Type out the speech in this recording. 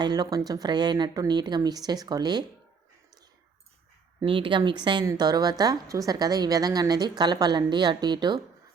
ఆయిల్లో కొంచెం ఫ్రై అయినట్టు నీట్గా మిక్స్ చేసుకోవాలి. నీట్గా మిక్స్ అయిన తర్వాత చూసారు కదా, ఈ విధంగా అనేది కలపాలండి అటు ఇటు.